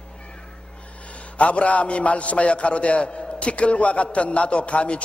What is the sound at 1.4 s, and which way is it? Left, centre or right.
A man's voice, left.